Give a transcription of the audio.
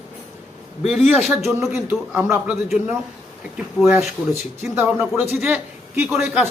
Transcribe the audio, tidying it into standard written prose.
বেরিয়ে আসার জন্য কিন্তু আমরা আপনাদের জন্য একটি প্রয়াস করেছি, চিন্তা ভাবনা করেছি যে কি করে কাজ।